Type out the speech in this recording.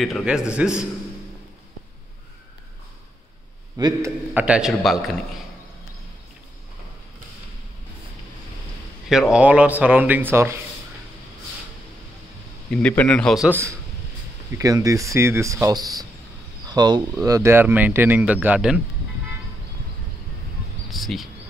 Guys, this is with attached balcony. Here all our surroundings are independent houses. You can see this house, how they are maintaining the garden. See.